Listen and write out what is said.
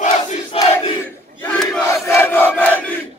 Φασισμένοι! Είμαστε ενωμένοι!